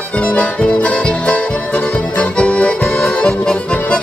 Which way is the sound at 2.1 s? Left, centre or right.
Left.